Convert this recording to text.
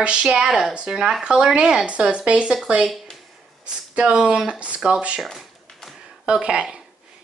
Shadows. They're not colored in, so it's basically stone sculpture. Okay.